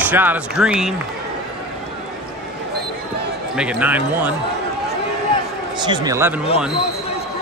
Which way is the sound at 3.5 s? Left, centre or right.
Centre.